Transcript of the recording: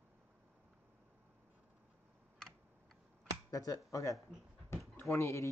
That's it. Okay. 2080.